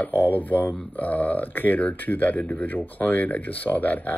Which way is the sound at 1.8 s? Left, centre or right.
Left.